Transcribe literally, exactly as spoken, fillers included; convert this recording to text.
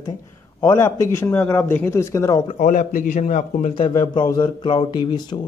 All application में अगर आप देखें तो इसके अंदर ऑल एप्लीकेशन में आपको मिलता है web browser, cloud T V store.